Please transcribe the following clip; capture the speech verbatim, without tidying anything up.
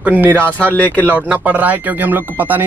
निराशा लेके लौटना पड़ रहा है क्योंकि हम लोग को पता नहीं।